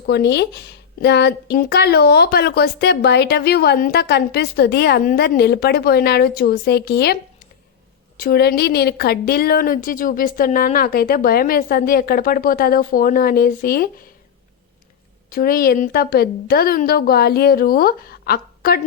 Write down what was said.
కొని ఇంకా లోపలికి వస్తే బయట వ్యూ అంతా కనిపిస్తుంది. అందరు నిలబడిపోయినారు చూసేకి. చూడండి, నేను కడ్డీల్లో నుంచి చూపిస్తున్నాను. నాకైతే భయం వేస్తుంది ఎక్కడ పడిపోతుందో ఫోన్ అనేసి. చూడు ఎంత పెద్దది ఉందో గ్వాలియరు. అక్కడి.